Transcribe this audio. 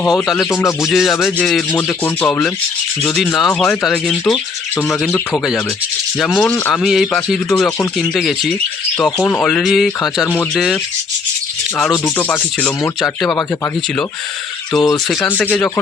হও তাহলে তোমরা বুঝে যাবে যে এর মধ্যে কোন প্রবলেম। যদি না হয় তাহলে কিন্তু তোমরা কিন্তু ঠকে যাবে। যেমন আমি এই পাখি দুটো যখন কিনতে গেছি তখন অলরেডি খাঁচার মধ্যে আরও দুটো পাখি ছিল, মোট চারটে পাখি ছিল। তো সেখান থেকে যখন